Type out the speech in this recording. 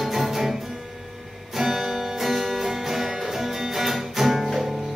(no speech)